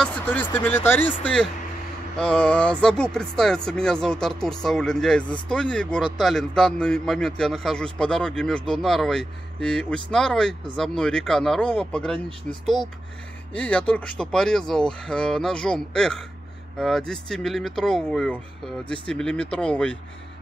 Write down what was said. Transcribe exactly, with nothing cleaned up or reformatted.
Здравствуйте, туристы-милитаристы. Забыл представиться, меня зовут Артур Саулин, я из Эстонии, город Таллин. В данный момент я нахожусь по дороге между Нарвой и Усть-Нарвой. За мной река Нарова, пограничный столб. И я только что порезал ножом эх десятимиллиметровую, десятимиллиметровый.